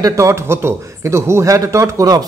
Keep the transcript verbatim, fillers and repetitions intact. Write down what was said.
টট হতো, কিন্তু who had টট কোনো।